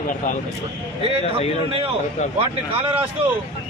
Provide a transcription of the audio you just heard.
ఏదైతే హక్కులు ఉన్నాయో వాటిని కాలరాస్తూ.